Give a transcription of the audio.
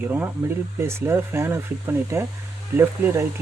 Middle பிளேஸில் ஃபேனை fit பண்ணிவிட்டு லெஃப்ட்லேயும் ரைட்லேயும்.